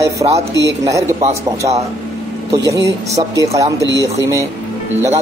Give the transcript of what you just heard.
फ़ुरात की एक नहर के पास पहुंचा तो यहीं सबके क़याम के लिए ख़ीमे लगा।